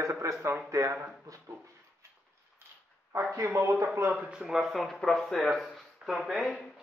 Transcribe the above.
A pressão interna nos tubos. Aqui uma outra planta de simulação de processos também.